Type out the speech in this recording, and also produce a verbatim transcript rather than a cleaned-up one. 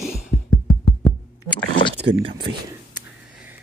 It's good and comfy.